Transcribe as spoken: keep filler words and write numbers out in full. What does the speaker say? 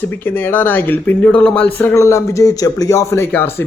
C ബിക്ക് നേടാനായെങ്കിൽ പിന്നീടുള്ള മത്സരങ്ങളെല്ലാം വിജയിച്ച് പ്ലേ ഓഫിലേക്ക് ആർ സി.